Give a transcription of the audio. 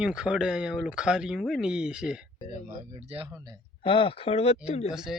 ખડ અહીંયા ઓલું ખારિયું હોય ને એ છે. આગળ જાહો ને. હા, ખડ વધતું જ. પછી.